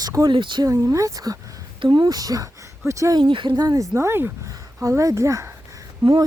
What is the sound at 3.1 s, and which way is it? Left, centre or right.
Speech, right.